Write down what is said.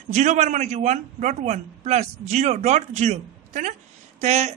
Zero বার মানে কি? 1.1 plus 0.0, তাই না? তে।